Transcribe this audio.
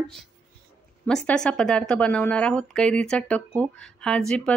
मस्त असा पदार्थ बनवणार आहोत, कैरीचा टक्कू. हा जी.